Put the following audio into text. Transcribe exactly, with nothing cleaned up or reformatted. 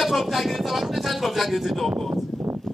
Twovyagiriza Abarundi canke twovyagiriza indongozi?